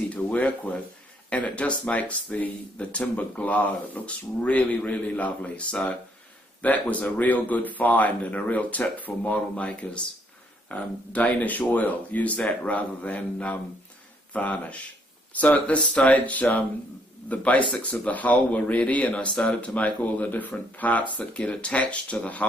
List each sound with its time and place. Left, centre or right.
0.1 s speech: left